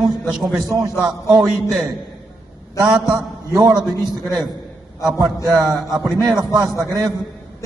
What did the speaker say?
Das convenções da OIT. Data e hora do início de greve. A primeira fase da greve.